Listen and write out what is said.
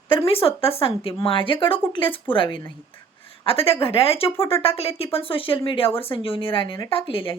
तर मी स्वतःच सांगते, माझ्याकडं कुठलेच पुरावे नाहीत. आता त्या घड्याळाचे फोटो टाकले, ती पण सोशल मीडियावर संजीवनी राणेनं टाकलेले आहेत.